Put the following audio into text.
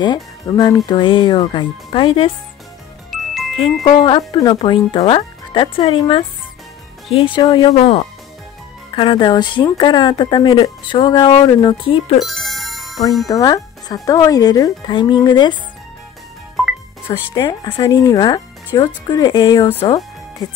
で旨味と栄養がいっぱいです。健康アップのポイントは2つあります。冷え性予防、体を芯から温めるショウガオールのキープ。ポイントは砂糖を入れるタイミングです。そしてアサリには血を作る栄養素、鉄。